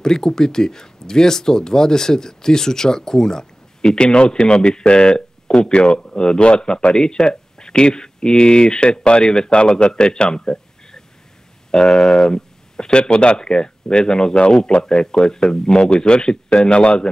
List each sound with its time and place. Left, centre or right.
0.0 s speech: centre
4.0 s a man's voice: left